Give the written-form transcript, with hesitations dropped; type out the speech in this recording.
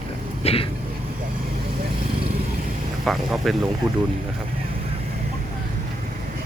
ฝั่งก็เป็นหลวงปู่ดุลนะครับ